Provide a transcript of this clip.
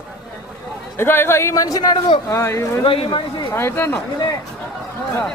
ఇగో ఇగో ఈ మనిషిని అడుగు. ఇగో ఈ మనిషి. ఈయనే.